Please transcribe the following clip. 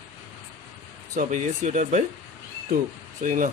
So அப்போ AC vector by 2, சரிங்களா?